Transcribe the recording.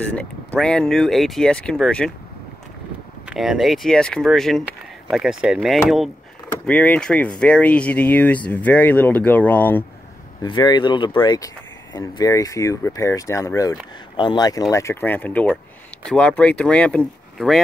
Is a brand new ATS conversion, and the ATS conversion, like I said, manual rear entry, very easy to use, very little to go wrong, very little to break, and very few repairs down the road, unlike an electric ramp and door. To operate the ramp